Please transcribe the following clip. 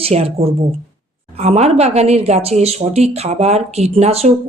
Share করব। আমার বাগানের গাছে সঠিক খাবার, কীটনাশক।